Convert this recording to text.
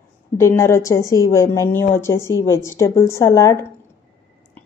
Dinner వచ్చేసి menu వచ్చేసి vegetable salad.